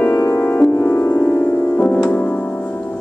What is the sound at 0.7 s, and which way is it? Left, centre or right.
Music, left.